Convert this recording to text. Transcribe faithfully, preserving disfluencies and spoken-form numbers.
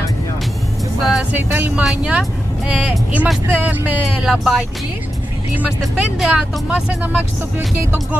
Στα, σε τα λιμάνια. Ε, είμαστε με λαμπάκι. Είμαστε πέντε άτομα σε ένα αμάξι το οποίο καίει τον κόσμο.